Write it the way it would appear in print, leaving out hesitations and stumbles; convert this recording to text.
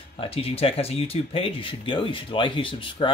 Teaching Tech has a YouTube page. You should go. You should like, you subscribe.